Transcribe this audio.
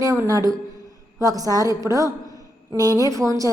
ఉన్నాడు. ఒకసారి ఎప్పుడో నేనే ఫోన్.